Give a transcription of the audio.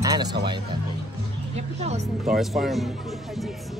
And it's Hawaiian Cafe. Я пыталась на Torres Farm. Переходить.